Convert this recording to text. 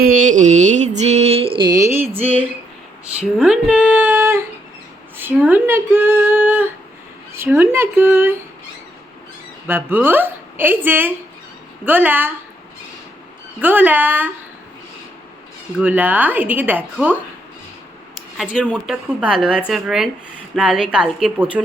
এই যে, এই যে সোনা, সোনা গো, সোনা গো বাবু, এই যে গোলা, গোলা, গোলা, এদিকে দেখো। আজকের মুডটা খুব ভালো আছে ফ্রেন্ড, নাহলে কালকে প্রচণ্ড।